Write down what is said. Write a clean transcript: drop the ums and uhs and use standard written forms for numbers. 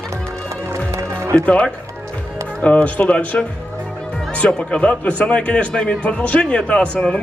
Итак, что дальше? Все пока, да? То есть она, конечно, имеет продолжение, эта асана, но